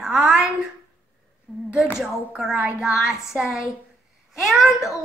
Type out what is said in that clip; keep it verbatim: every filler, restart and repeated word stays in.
I'm the Joker, I gotta say. And